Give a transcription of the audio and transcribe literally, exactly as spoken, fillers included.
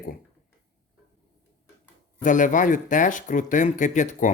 Заливаю теж крутим кип'ятком.